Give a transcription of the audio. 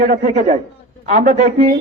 এটা থেকে যায়। আমরা দেখি।